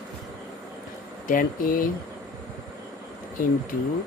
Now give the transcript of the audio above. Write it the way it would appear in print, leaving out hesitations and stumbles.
Tan A into.